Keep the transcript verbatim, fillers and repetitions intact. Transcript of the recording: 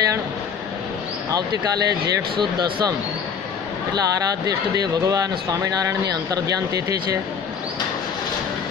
આવતીકાલે જેઠ સુદ દસમ એટલે આરાધ્ય ઇષ્ટદેવ ભગવાન સ્વામિનારાયણની અંતર્ધ્યાન તિથિ છે.